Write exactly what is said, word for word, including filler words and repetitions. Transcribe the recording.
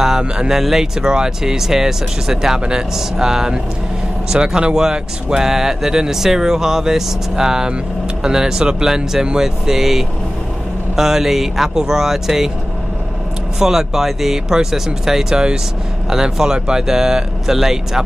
Um, and then later varieties here, such as the Dabinetts. Um, so it kind of works where they're doing the cereal harvest, um, and then it sort of blends in with the early apple variety, followed by the processing potatoes, and then followed by the, the late apple.